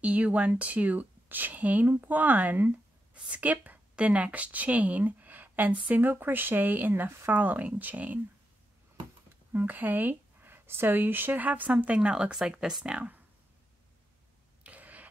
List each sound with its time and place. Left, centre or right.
0.0 s a woman's voice: right
9.5 s speech: right; by 13.1 s centre
14.6 s a sound: right